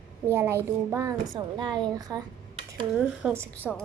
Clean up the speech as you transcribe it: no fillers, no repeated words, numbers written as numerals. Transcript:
มีอะไรดูบ้างส่องได้เลยนะคะ ถึง 62